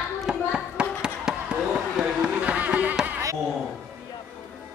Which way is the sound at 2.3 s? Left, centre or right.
Right.